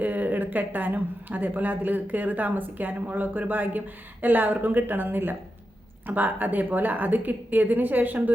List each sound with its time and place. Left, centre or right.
0.0 s a woman's voice: right